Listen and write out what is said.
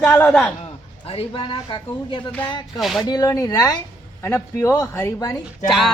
ચાલો તાન. હરીબાના કાકા શું કહેતા હતા કે વડીલોની રાય અને પીઓ હરીબાની ચા.